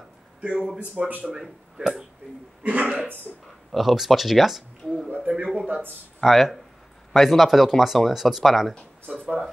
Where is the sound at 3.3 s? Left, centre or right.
Left.